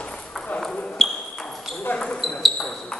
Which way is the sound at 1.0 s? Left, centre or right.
Centre.